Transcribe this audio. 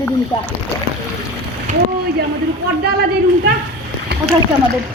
রুমটা, ওই যে আমাদের পর্দাওয়ালা যে রুমটা, ওটা হচ্ছে আমাদের।